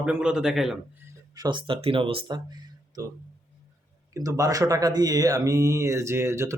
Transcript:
প্রবলেমগুলো তো দেখাইলাম, সস্তার তিন অবস্থা। তো কিন্তু 1200 টাকা দিয়ে আমি যে যত।